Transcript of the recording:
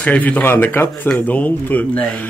Geef je het nog aan de kat, de hond? Nee.